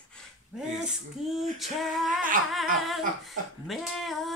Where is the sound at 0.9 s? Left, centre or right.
Centre.